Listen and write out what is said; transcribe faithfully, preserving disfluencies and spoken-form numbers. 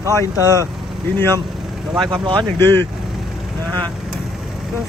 ท่ออินเตอร์พรีเนียมระบายความร้อนอย่างดี นะฮะ เครื่อง